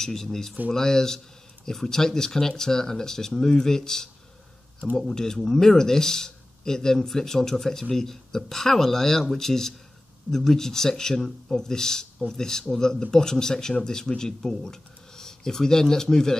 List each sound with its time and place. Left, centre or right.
0.0 s speech: centre